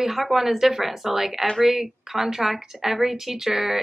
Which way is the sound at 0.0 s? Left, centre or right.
Centre.